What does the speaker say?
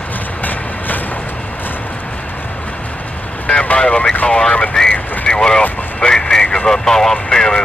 Stand by, let me call RMD to see what else they see, because that's all I'm seeing.